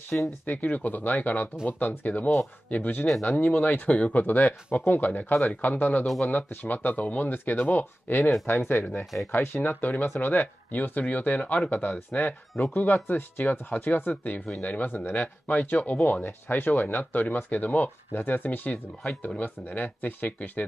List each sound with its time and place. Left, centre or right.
0.1 s speech: left
3.1 s speech: centre
3.3 s speech: left